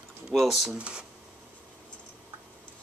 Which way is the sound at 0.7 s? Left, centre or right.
Centre.